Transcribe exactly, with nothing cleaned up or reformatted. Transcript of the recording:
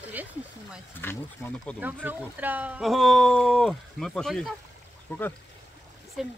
Интересно снимать. Ну, надо подумать. Доброе утро. Ого! Мы пошли. Сколько? Сколько? Семь.